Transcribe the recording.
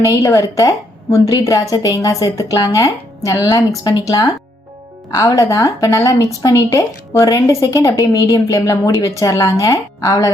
நெய்யில் வறுத்த முந்திரி, திராட்சை, தேங்காய் சேர்த்துக்கலாங்க. நல்லா மிக்ஸ் பண்ணிக்கலாம். அவ்வளோதான். இப்போ நல்லா மிக்ஸ் பண்ணிட்டு ஒரு 2 செகண்ட் அப்படியே மீடியம் ஃப்ளேமில் மூடி வச்சிடலாங்க. அவ்வளோதான்.